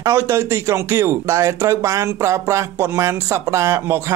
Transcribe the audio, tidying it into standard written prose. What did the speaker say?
ឲ្យទៅទីក្រុងគៀវ ដែលត្រូវបានប្រើប្រាស់ប៉ុន្មានសប្តាហ៍មក។